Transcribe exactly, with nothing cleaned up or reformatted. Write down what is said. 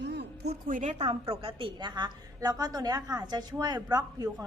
พูดคุยได้ตามปกตินะคะ แล้วก็ตัวเนี้ยค่ะจะช่วยบล็อกผิวของ